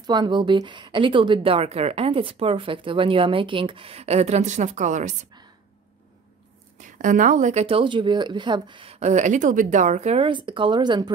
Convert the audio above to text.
One will be a little bit darker, and it's perfect when you are making a transition of colors. And now, like I told you, we have a little bit darker colors than